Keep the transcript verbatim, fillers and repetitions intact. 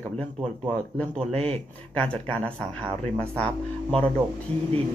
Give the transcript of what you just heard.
กับเรื่องตัวตัวเรื่องตัวเลข การจัดการอสังหาริมทรัพย์ มรดกที่ดิน